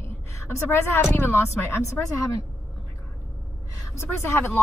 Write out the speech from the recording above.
I'm surprised I haven't even lost my, I'm surprised I haven't, oh my God. I'm surprised I haven't lost.